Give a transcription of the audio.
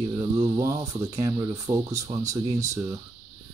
Give it a little while for the camera to focus once again, so.